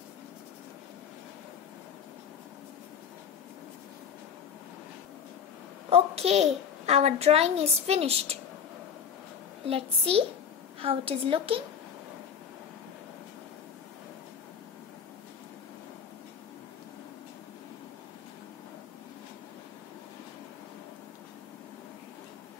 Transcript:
Okay, our drawing is finished. Let's see how it is looking.